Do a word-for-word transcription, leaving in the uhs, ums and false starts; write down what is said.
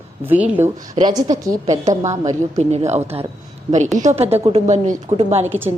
వీళ్ళు రజితకి పెద్దమ్మ మరియు పిన్నులు అవుతారు. మరి ఎంతో పెద్ద కుటుంబం కుటుంబానికి చెందిన.